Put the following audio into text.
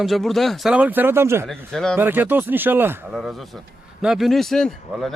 Amca burada. Selamünaleyküm Servet amca. Aleykümselam. Bereketli olsun inşallah. Allah razı olsun. Ne yapıyorsun, iyisin? Vallahi.